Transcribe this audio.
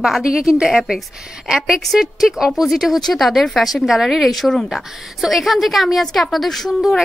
বাঁদিকে কিন্তু অ্যাপেক্সের ঠিক অপোজিটে হচ্ছে তাদের ফ্যাশন গ্যালারির এই শোরুমটা। সো এখান থেকে আমি আজকে আপনাদের সুন্দর